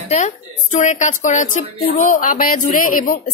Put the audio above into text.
একটা স্টোনের কাজ করা আছে পুরো আবায়া জুড়ে এবং।